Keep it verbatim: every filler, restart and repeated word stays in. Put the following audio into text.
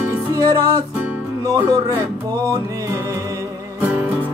Quisieras, no lo repone.